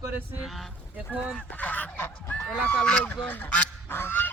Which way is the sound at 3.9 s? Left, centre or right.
Left.